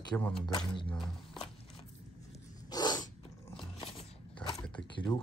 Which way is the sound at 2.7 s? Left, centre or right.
Centre.